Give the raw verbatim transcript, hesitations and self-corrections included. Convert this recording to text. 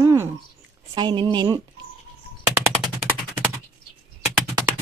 ไส้เน้นๆ